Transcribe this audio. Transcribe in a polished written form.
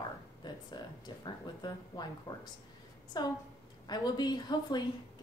That's different with the wine corks. So I will be hopefully